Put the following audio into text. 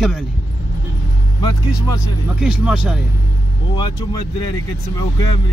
عليه. ما كاينش marche arrière. ما كاينش ال marche arrière. وأنتم الدراري كتسمعوا كاملين.